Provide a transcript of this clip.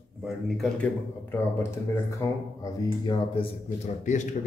निकल के अपना बर्तन में रखा हूँ। अभी यहाँ पे मैं थोड़ा टेस्ट करके।